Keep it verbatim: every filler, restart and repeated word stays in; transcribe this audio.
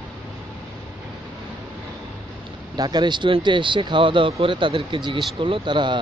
ঢাকা রেস্টুরেন্টে এসে খাওয়া দাওয়া করে তাদেরকে জিজ্ঞেস করলো, তারা।